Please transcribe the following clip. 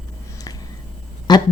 At